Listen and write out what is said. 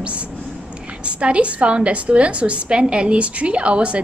Studies found that students who spend at least 3 hours a